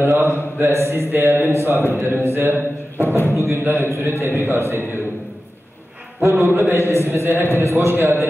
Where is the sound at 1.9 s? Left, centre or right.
Right.